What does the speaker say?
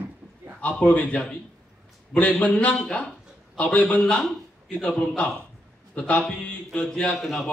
Apa boleh jadi? Boleh menang kah? Tak boleh menang, kita belum tahu. Tetapi kerja kena buat.